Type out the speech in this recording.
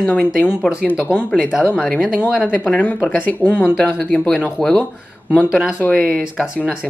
El 91% completado. Madre mía, tengo ganas de ponerme porque hace un montonazo de tiempo que no juego. Un montonazo es casi una semana.